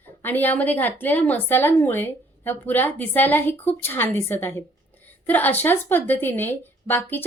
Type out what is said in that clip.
आणि यामध्ये घातलेल्या मसाल्यांमुळे ह्या पुऱ्या दिसायलाही खूप छान दिसत आहेत. तर अशाच पद्धतीने बाकीच्या.